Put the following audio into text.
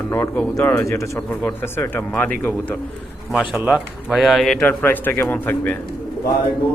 Not কবুতর, আর যেটা ছটফট করতেছে এটা মাদি কবুতর। মাশাল্লাহ। ভাইয়া, এটার প্রাইসটা কেমন থাকবে? ভাই।